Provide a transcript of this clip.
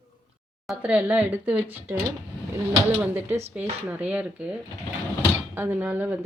பாத்திரம் எல்லாம் எடுத்து வச்சுட்டேன். இருந்தாலும் வந்துட்டு ஸ்பேஸ் நிறையா இருக்குது. அதனால வந்து.